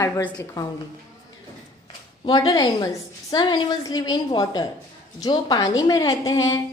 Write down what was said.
Words लिखवाऊंगी। Water animals, some animals live in water, जो पानी में रहते हैं।